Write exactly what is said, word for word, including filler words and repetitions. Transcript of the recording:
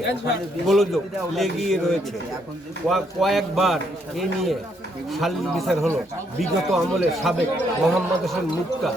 গোলযোগ লেগেই রয়েছে। কয়েকবার এ নিয়ে সালিশ বিচার হলো। বিগত আমলে সাবেক মোহাম্মদ হোসেন মুক্তা।